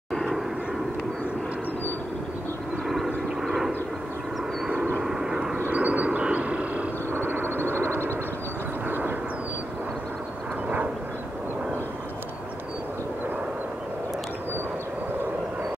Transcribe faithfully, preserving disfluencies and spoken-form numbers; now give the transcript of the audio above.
(no speech)